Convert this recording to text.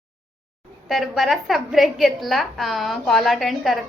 तर बराचसा ब्रेक घेतला कॉल अटेंड.